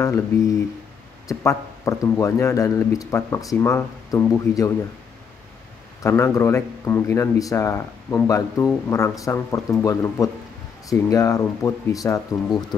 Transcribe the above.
Lebih cepat pertumbuhannya dan lebih cepat maksimal tumbuh hijaunya. Karena Grolek kemungkinan bisa membantu merangsang pertumbuhan rumput sehingga rumput bisa tumbuh.